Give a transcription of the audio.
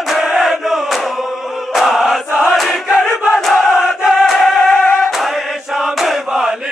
मैनू आसार करबला दे। आए शाम।